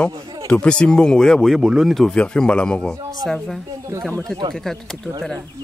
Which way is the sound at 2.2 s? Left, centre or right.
Centre.